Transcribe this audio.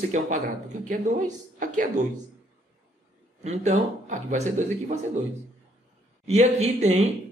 Isso aqui é um quadrado, porque aqui é 2, aqui é 2. Então, aqui vai ser 2, aqui vai ser 2. E aqui tem